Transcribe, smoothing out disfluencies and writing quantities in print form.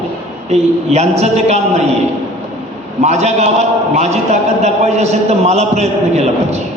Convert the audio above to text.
ते यांचं ते काम नाही आहे. माझ्या गावात माझी ताकद दाखवायची असेल तर मला प्रयत्न केला पाहिजे.